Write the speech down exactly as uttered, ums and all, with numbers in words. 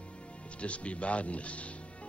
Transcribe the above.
If this be badness,